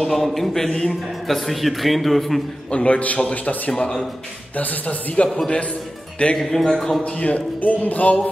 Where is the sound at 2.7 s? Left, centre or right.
Left.